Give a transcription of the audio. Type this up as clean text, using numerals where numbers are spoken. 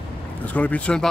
It's going to be turned back.